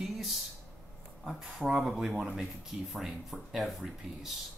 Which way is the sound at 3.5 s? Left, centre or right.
Centre.